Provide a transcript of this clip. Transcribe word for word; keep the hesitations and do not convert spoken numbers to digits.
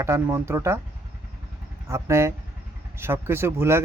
কাটান মন্ত্রটা। আপনি সব কিছু ভুলে।